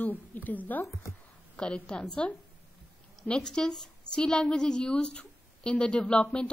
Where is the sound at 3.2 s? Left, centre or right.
Centre.